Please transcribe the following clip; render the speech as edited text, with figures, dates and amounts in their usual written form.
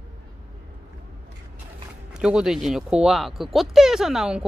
요거도 이제 고아 그 꽃대에서 나온.